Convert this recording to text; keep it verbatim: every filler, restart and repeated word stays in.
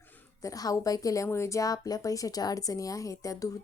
तर हा उपाय केल्यामुळे ज्या आपल्या पैशाच्या अडचणी आहेत त्या दूर.